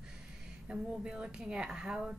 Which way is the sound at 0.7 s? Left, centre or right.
Centre.